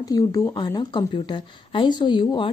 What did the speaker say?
You do on a computer. I show you what.